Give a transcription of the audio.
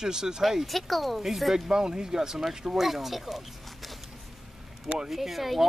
Just says, hey, tickles. He's big bone. He's got some extra weight on him. Tickles. What, he can't walk?